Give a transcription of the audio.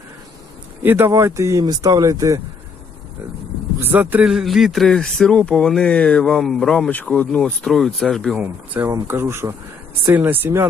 І давайте їм, і ставляйте. За 3 літри сиропу вони вам рамочку одну отстроють, це аж бігом. Це я вам кажу, що сильна сім'я.